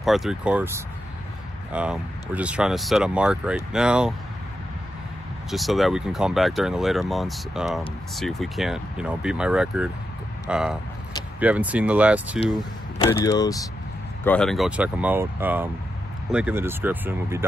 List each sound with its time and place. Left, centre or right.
0.0 s speech: centre
5.5 s speech: centre
12.5 s speech: centre